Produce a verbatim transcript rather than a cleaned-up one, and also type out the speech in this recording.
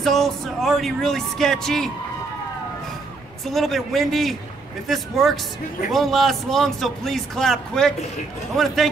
Is also already really sketchy. It's a little bit windy. If this works, it won't last long, so please clap quick. I want to thank